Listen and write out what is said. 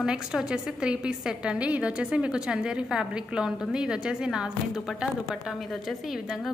Next వచ్చేసి 3 piece set అండి. ఇది వచ్చేసి మీకు చందేరి ఫ్యాబ్రిక్లో ఉంటుంది. ఇది వచ్చేసి నాజ్నీన్ దుపట్టా మీద వచ్చేసి ఈ విధంగా